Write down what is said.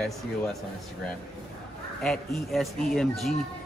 SEOS on Instagram. At ESEMG.